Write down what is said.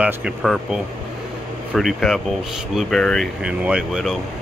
Alaskan Purple, Fruity Pebbles, Blueberry, and White Widow.